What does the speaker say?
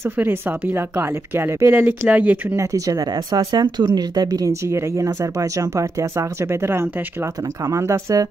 hesabı ilə qalib gəlib. Beləliklə, yekun nəticələrə əsasən turnirdə birinci yerə Yeni Azərbaycan Partiyası Ağcabədi rayon təşkilatının komandası,